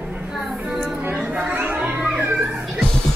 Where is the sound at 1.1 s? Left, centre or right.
Right.